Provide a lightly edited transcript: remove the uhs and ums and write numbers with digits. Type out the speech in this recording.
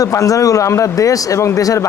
পাঞ্জাবিগুলো আমরা দেশ এবং দেশের।